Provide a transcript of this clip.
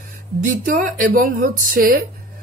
দ্বিতীয় এবং হচ্ছে।